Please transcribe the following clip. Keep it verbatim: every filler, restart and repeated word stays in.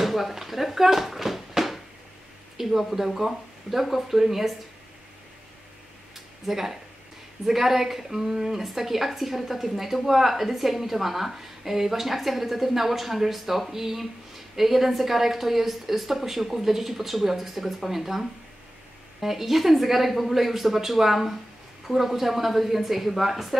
Była taka torebka i było pudełko. Pudełko, w którym jest zegarek. Zegarek mm, z takiej akcji charytatywnej. To była edycja limitowana. Właśnie akcja charytatywna Watch Hunger Stop i jeden zegarek to jest sto posiłków dla dzieci potrzebujących, z tego co pamiętam. I jeden zegarek w ogóle już zobaczyłam pół roku temu, nawet więcej chyba. I